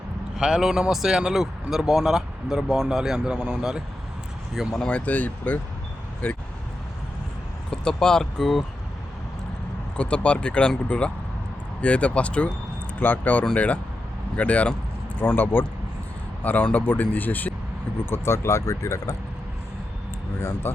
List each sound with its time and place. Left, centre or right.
0.3 s speech: centre
4.9 s speech: centre
7.7 s speech: centre
10.0 s speech: centre
18.0 s speech: left
20.4 s speech: left